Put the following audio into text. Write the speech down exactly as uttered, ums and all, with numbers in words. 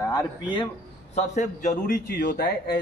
R P M सबसे जरूरी चीज होता है।